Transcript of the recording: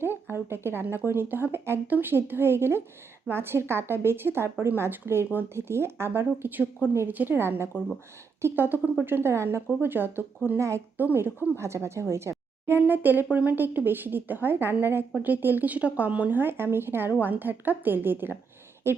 আলুটাকে রান্না করে নিতে হবে। একদম সেদ্ধ হয়ে গেলে মাছের কাঁটা বেছে তারপরে মাছগুলো এর মধ্যে দিয়ে আবারও কিছুক্ষণ নেড়েচেড়ে রান্না করব। ঠিক ততক্ষণ পর্যন্ত রান্না করব যতক্ষণ না একদম এরকম ভাজা ভাজা হয়ে যাবে। রান্নায় তেলের পরিমাণটা একটু বেশি দিতে হয়। রান্নার এক পর্যায়ে তেল কিছুটা কম মনে হয়, আমি এখানে আরও 1/3 কাপ তেল দিয়ে দিলাম। এর